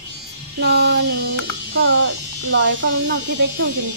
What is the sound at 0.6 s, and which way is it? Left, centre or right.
Speech, right.